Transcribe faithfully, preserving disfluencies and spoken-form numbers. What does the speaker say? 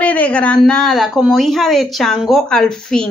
De Granada, como hija de Changó al fin.